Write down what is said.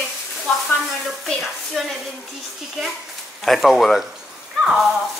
Qua fanno le operazioni dentistiche. Hai paura? No.